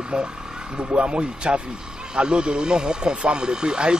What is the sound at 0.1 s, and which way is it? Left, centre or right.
Speech, right.